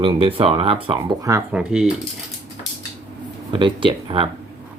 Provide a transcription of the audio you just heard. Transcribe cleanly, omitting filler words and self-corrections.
1เป็น2นะครับ2บวก5คงที่ ก็ได้7นะครับ